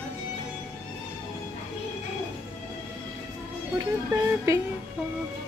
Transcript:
What a baby.